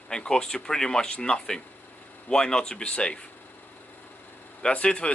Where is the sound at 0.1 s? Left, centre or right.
Centre.